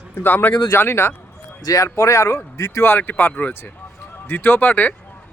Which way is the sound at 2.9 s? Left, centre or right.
Left.